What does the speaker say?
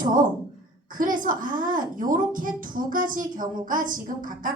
그래서 아, 요렇게 두 가지 경우가 지금 각각.